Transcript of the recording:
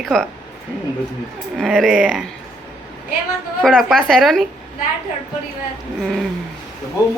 દેખો. અરે, થોડાક પાછા રહ્યો ની. રાઠોડ પરિવાર. બહુ.